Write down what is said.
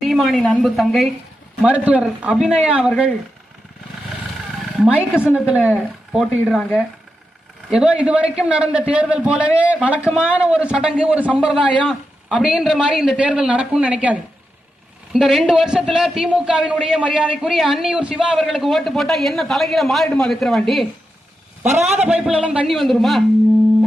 சீமானின் அன்பு தங்கை மருத்துவர் அபிநயா அவர்கள் மைக்கு சின்னத்துல போட்டியிடுறாங்க. ஏதோ இதுவரைக்கும் நடந்த தேர்தல் போலவே வழக்கமான ஒரு சடங்கு, ஒரு சம்பிரதாயம் அப்படின்ற மாதிரி இந்த தேர்தல் நடக்கும்னு நினைக்காது. இந்த 2 வருஷத்துல திமுகவினுடைய மரியாதைக்குரிய அன்னியூர் சிவா அவர்களுக்கு ஓட்டு போட்டா என்ன தலைகீழ மாறிடுமா? விக்கிரவாண்டி வராத பைப்புல எல்லாம் தண்ணி வந்துருமா?